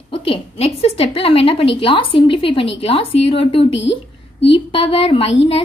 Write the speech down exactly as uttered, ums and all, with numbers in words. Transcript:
Okay, next ஸ்டெப்பில் நம்ம என்ன பண்ணிக்கலாம்? சிம்பிளிஃபை பண்ணிக்கலாம். Zero to t e power minus.